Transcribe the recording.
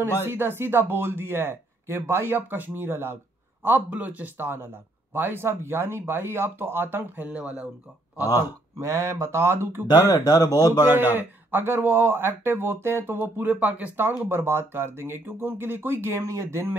उन्होंने सीधा सीधा बोल दिया है कि भाई अब कश्मीर अलग, अब बलूचिस्तान अलग। भाई साहब यानी भाई अब तो आतंक फैलने वाला है उनका आतंक। मैं बता दूं क्योंकि डर है, डर बहुत बड़ा डर। अगर वो एक्टिव होते हैं तो वो पूरे पाकिस्तान को बर्बाद कर देंगे, क्योंकि उनके लिए कोई गेम नहीं है। दिन में।